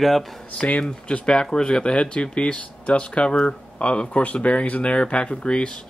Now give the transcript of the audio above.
Up, same, just backwards. We got the head tube piece, dust cover, of course the bearings in there packed with grease.